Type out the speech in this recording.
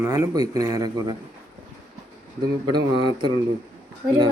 എന്നാലും പോയിക്കണ ഏറെക്കുറെ. ഇത് ഇവിടെ മാത്രമേ ഉള്ളൂ.